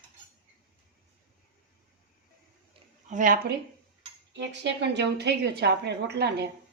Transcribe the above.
હવે આપણે 1 સેકન્ડ જેવું થઈ ગયું છે, આપણે રોટલાને.